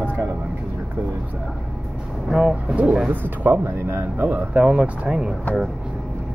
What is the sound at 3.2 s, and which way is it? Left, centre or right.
Speech, right.